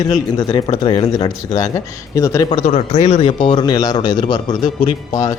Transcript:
இந்த திரைப்படத்தில் இணைந்து நடிச்சிருக்கிறாங்க. இந்த திரைப்படத்தோட ட்ரெய்லர் எப்போ வரும்னு எல்லாரோட எதிர்பார்ப்பு இருந்து, குறிப்பாக